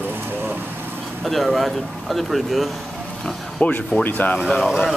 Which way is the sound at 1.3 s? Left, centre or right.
Centre.